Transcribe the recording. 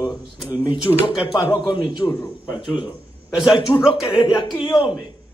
El mi chuzo, ¿qué pasó con mi chuzo? ¿Cuál chuzo? Es el chuzo que dejé aquí, hombre.